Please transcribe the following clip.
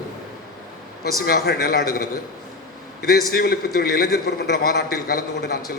பசுமையாக நிழலாடுகிறது. இதே ஸ்ரீவில்லிபுத்தூரில் இளைஞர் பெருமன்ற மாநாட்டில் கலந்து கொண்டு நான்.